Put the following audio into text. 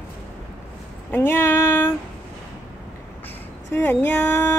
안녕. 소유 안녕.